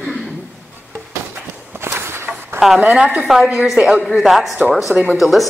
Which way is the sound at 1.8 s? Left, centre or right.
Right.